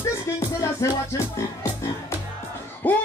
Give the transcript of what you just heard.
This King Selassie watching. Who